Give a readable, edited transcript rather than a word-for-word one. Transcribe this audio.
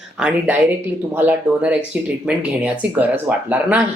आणि डायरेक्टली तुम्हाला donor एग्सची treatment घेण्याची गरज वाटणार नाही.